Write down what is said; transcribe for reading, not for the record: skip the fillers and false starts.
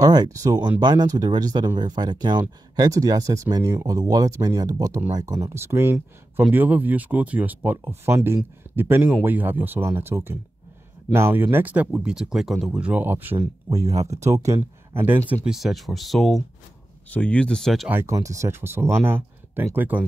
Alright, so on Binance with a registered and verified account, head to the assets menu or the wallet menu at the bottom right corner of the screen. From the overview, scroll to your spot of funding, depending on where you have your Solana token. Now, your next step would be to click on the withdraw option where you have the token and then simply search for Sol. So use the search icon to search for Solana, then click on